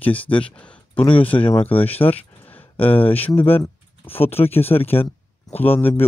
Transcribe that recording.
Kesilir? Bunu göstereceğim arkadaşlar. Şimdi ben fatura keserken kullandığım bir